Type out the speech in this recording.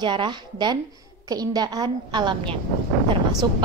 Sejarah dan keindahan alamnya, termasuk.